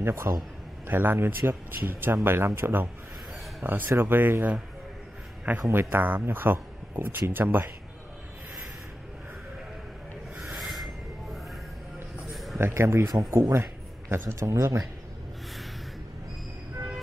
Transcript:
Nhập khẩu Thái Lan nguyên chiếc 975 triệu đồng. CR-V 2018 nhập khẩu cũng 970. Đây, Camry form cũ này, sản xuất trong nước này.